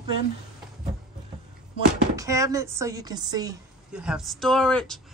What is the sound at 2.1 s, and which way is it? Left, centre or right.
A woman's voice, centre.